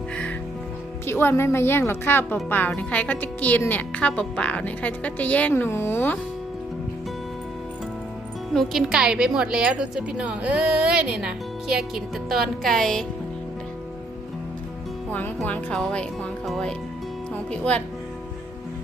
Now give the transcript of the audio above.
พี่อ้วนไม่มาแย่งหรอกข้าวเปล่าๆเนี่ยใครก็จะกินเนี่ยข้าวเปล่าๆเนี่ยใครก็จะแย่งหนู หนูกินไก่ไปหมดแล้วดูสิพี่น้องเอ้ยนี่นะเคลียร์กินแต่ตอนไก่ หวงหวงเขาไว้หวงเขาไว้ของพี่อ้วน